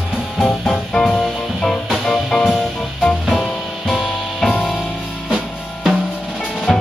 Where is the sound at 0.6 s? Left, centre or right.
Centre.